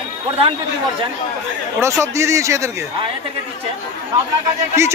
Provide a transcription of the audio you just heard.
প্রধান বিক্রি করছেন। ওরা সব দিয়ে দিয়েছে এদেরকে। হ্যাঁ, এদেরকে দিচ্ছে। কি?